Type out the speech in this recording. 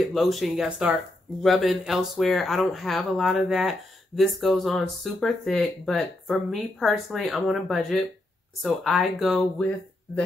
Lotion, you gotta start rubbing elsewhere. I don't have a lot of that. This goes on super thick, but for me personally, I'm on a budget, so I go with the